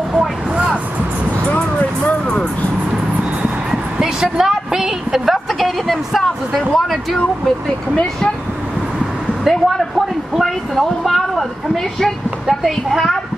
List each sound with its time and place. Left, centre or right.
0.1 s vehicle: centre
1.5 s music: left
4.0 s a sound: centre
6.9 s a woman's voice: centre
9.4 s a woman's voice: centre